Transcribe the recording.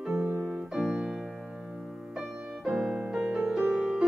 (no speech)